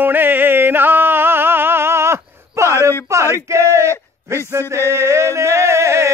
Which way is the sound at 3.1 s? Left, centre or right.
Right.